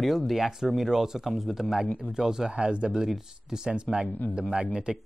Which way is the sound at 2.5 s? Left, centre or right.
Right.